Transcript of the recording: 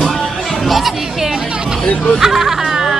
Misi khe.